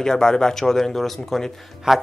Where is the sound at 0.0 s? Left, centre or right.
Centre.